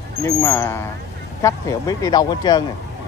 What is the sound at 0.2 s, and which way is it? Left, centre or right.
Speech, centre.